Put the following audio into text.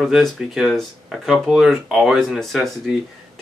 For this because a cup holder is always a necessity.